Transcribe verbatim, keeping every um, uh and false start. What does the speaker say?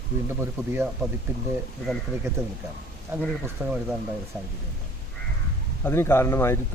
വീണ്ടും ഒരു പുതിയ പതിപ്പിന്റെ തലത്തിലേക്ക് എത്തി നിൽക്കുകയാണ്. അങ്ങനെ ഒരു പുസ്തകം എഴുതാനുണ്ടായ ഒരു സാഹചര്യം എന്താണ്? അതിന് കാരണം ആയിരത്തി.